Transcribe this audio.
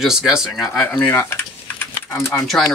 Just guessing. I mean, I'm trying to.